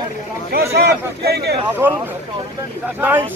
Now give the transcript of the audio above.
शाह साहब कुछ कहेंगे?